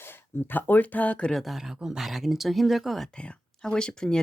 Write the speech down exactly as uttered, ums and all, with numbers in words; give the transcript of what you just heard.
음, 다 옳다 그르다라고 말하기는 좀 힘들 것 같아요. 하고 싶은 일.